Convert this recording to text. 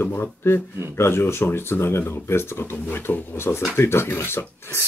てもらって、ラジオショーにつなげるのがベストかと思い投稿させていただきました。